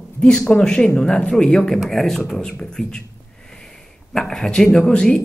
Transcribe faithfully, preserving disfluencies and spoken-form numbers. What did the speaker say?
disconoscendo un altro io che magari è sotto la superficie. Ma facendo così